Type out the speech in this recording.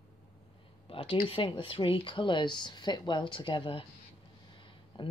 But I do think the three colours fit well together. And